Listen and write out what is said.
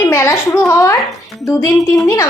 মেলা শুরু হওয়ার দুদিন 3 দিন।